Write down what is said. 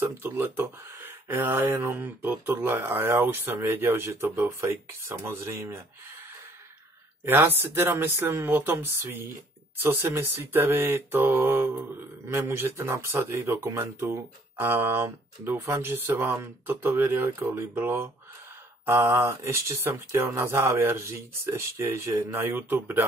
Jsem tohleto, já jenom to tohle a já už jsem věděl, že to byl fake, samozřejmě. Já si teda myslím o tom svý, co si myslíte vy, to mi můžete napsat i do komentu a doufám, že se vám toto video jako líbilo. A ještě jsem chtěl na závěr říct ještě, že na YouTube.